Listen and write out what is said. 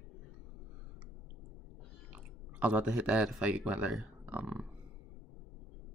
I was about to hit that if I went there.